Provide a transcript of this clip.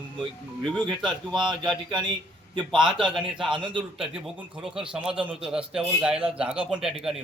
Review घेतात किंवा ज्या ठिकाणी ते पाहतात आणि याचा आनंद लुटतात, ते बघून खरोखर समाधान होतं. रस्त्यावर जायला जागा पण त्या ठिकाणी.